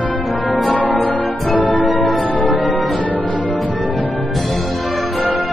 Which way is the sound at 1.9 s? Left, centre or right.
Centre.